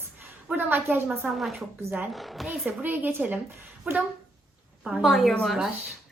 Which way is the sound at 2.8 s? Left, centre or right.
Right.